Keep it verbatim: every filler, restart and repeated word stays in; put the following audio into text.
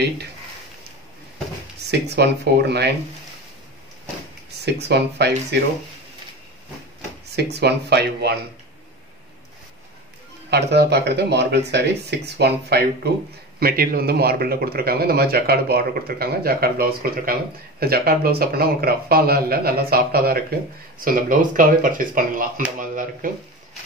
Eight six one four nine six one five zero six one five one. அடுத்ததாக பார்க்குறது marble saree six one five two. Material வந்து மார்பிளில் கொடுத்துருக்காங்க. இந்த மாதிரி jacquard border கொடுத்துருக்காங்க, jacquard blouse கொடுத்துருக்காங்க. இந்த ஜக்கார்டு ப்ளவுஸ் அப்படின்னா உங்களுக்கு ரஃபாலாம் இல்லை, நல்லா சாஃப்டாக தான் இருக்குது. ஸோ இந்த ப்ளவுஸ்க்காகவே பர்ச்சேஸ் பண்ணலாம், அந்த மாதிரி தான் இருக்குது.